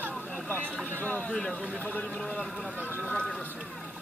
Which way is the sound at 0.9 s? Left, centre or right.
Left.